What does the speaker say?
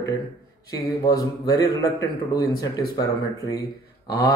She was very reluctant to do incentive spirometry or